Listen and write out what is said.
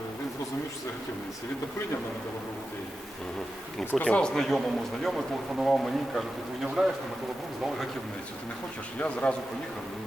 Він зрозумів, що це гаківниця. Він то прийняв на металобрухт її. І потім Сказав знайомому, знайомий телефонував мені, каже: ти уявляєш, на металобрухт здали гаківницю. Ти не хочеш? Я зразу поїхав і